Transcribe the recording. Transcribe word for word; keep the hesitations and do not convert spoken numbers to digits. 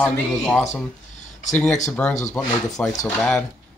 Was awesome. Sitting next to Burns was what made the flight so bad.